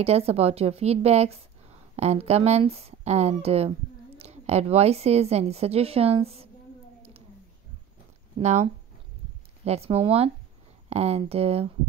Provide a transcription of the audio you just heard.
Us about your feedbacks and comments and advices, any suggestions. Now let's move on and.